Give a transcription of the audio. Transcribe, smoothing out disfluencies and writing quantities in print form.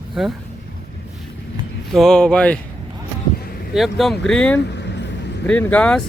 હા, તો ભાઈ, એકદમ ગ્રીન ગ્રીન ઘાસ.